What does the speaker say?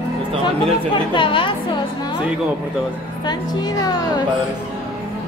Son como portavasos, ¿no? Sí, como portavasos. Están chidos. Padres.